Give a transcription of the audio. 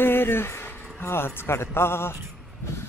ああ、疲れた。